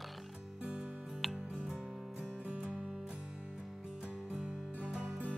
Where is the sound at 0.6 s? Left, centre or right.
Right.